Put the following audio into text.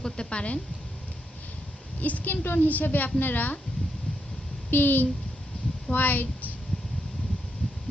করতে পারেন। Skin tone হিসেবে আপনারা পিঙ্ক, হোয়াইট।